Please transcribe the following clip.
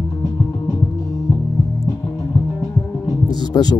There's a special